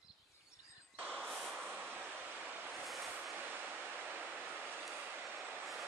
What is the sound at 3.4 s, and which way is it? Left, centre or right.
Waves, right.